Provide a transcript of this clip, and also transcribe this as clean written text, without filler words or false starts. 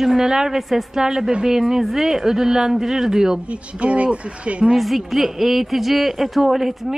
Cümleler ve seslerle bebeğinizi ödüllendirir diyor. Hiç Bu gereksiz şeyler. Müzikli eğitici tuvaletmiş.